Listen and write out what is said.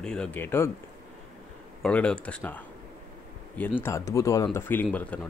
ಇದು ಗೇಟು. ಒಳಗಡೆ ಹೋದ ತಕ್ಷಣ ಎಂಥ ಅದ್ಭುತವಾದಂಥ ಫೀಲಿಂಗ್ ಬರುತ್ತೆ ನೋಡಿ.